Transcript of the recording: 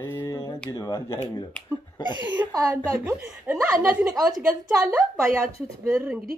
አንቺ ልም አንቺ የሚለው። አንተ ግን እና እነዚህን እቃዎች ገዝቻለሁ። ባያችሁት ብር እንግዲህ።